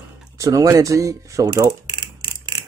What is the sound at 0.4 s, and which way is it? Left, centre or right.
Speech, right.